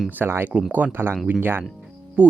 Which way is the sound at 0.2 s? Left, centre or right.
Right.